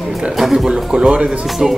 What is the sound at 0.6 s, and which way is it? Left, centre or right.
Speech, centre.